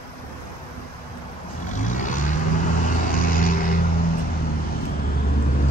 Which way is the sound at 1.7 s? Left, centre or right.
Left.